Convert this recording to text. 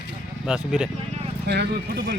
બસ, ઊભી રે.